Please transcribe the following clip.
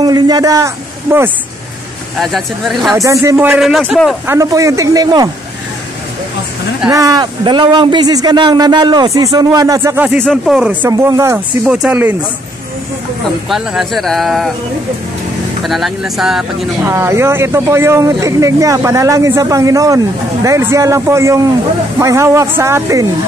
Linyada, boss? Johnson Relax. Johnson Boy Relax po. Ano po yung technique mo? Na dalawang beses ka nang nanalo, Season 1 at saka Season 4, Zamboanga Cebu Challenge. Ang kwan lang, sir, panalangin na sa Panginoon. Ito po yung technique niya, panalangin sa Panginoon. Dahil siya lang po yung may hawak sa atin.